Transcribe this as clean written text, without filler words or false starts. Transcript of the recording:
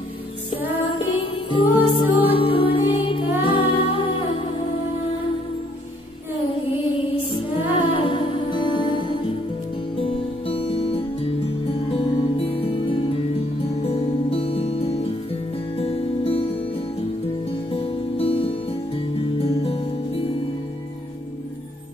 Sa aking puso tunay ka nag-iisa.